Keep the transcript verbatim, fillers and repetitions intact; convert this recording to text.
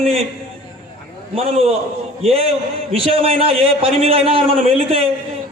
మనము ఏ విషయమైనా, ఏ పని మీద అయినా మనం వెళితే.